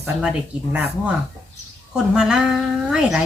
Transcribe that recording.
ฝันว่าได้กินลาบงัว คนมาหลายหลาย